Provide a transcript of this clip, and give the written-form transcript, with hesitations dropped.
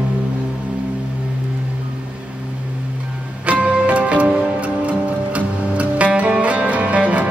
(no speech)